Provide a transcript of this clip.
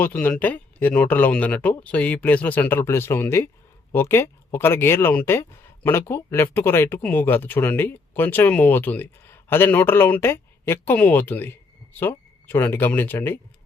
అవుతుందంటే ఇది న్యూట్రల్లో ఉందన్నట్టు. సో ఈ ప్లేస్లో సెంట్రల్ ప్లేస్లో ఉంది. ఓకే, ఒకవేళ గేర్లో ఉంటే మనకు లెఫ్ట్కు రైట్కు మూవ్ కాదు. చూడండి, కొంచెమే మూవ్ అవుతుంది. అదే న్యూట్రల్లో ఉంటే ఎక్కువ మూవ్ అవుతుంది. సో చూడండి, గమనించండి.